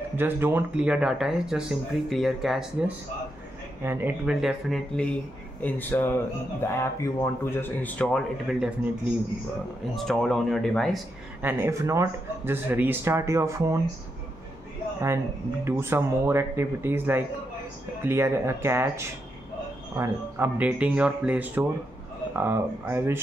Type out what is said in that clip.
Just don't clear data, just simply clear cache this, and it will definitely the app you want to just install, it will definitely install on your device. And if not, just restart your phone and do some more activities like clear a cache or updating your Play Store. I will